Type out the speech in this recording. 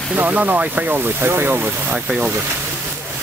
No, I pay always, I pay always, I pay always.